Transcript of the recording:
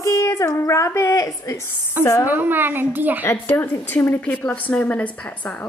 And rabbits. It's so... And snowman and deer. I don't think too many people have snowmen as pets.